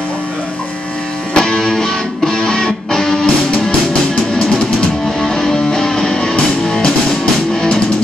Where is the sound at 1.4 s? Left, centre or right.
Centre.